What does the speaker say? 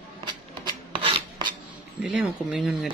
Dili man ko moingon nga.